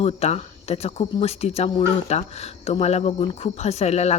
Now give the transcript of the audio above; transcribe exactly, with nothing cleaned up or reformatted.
होता, त्याचा खूप मस्तीचा मूड होता. तो मला बघून खूप हसायला लागला.